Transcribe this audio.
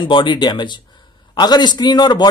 Body damage. अगर screen और body